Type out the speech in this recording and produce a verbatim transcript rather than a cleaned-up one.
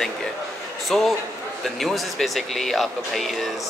So the news is basically आपका भाई is.